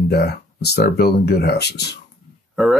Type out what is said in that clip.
And let's start building good houses. All right.